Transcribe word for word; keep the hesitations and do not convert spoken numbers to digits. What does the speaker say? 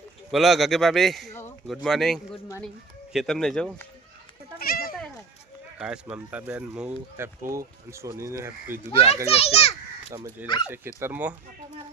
બોલો ગગે ભાભી, good morning. Good morning. ખેતર નહીં જવું? ગાઈસ, મમતાબેન, હું, હેપુ અને સોનીનું હેપુ બીજું બી આગળ જશે. તમે જોઈ રહ્યા છે ખેતરમાં.